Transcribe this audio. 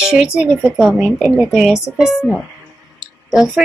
Sure to leave a comment and let the rest of us know. Don't forget.